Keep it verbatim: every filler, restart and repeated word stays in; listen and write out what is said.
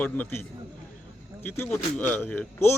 पडणं ती किती मोठी अ, हे कोण.